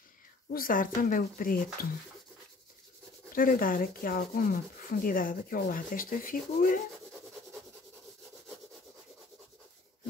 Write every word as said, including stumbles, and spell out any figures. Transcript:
Usar também o preto para lhe dar aqui alguma profundidade aqui ao lado desta figura.